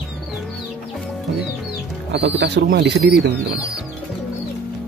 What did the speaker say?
Oke. Atau kita suruh mandi sendiri teman-teman.